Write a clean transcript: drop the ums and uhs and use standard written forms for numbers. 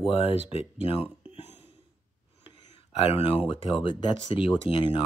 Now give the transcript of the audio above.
Was, but, you know, I don't know what the hell, but that's the deal with the Anunnaki.